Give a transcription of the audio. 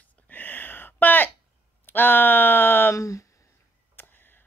But,